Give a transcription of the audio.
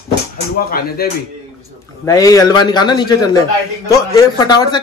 हलवा खाने दे अभी। नहीं हलवा नहीं खाना, नीचे चल रहे। तो एक फटाफट से।